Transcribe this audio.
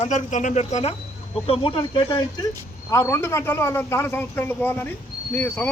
అందరికీ దండం పెడతానా. ఒక్క మూటను కేటాయించి ఆ 2 గంటలు వాళ్ళ దాన సంస్కరణలు పోవాలని మీ.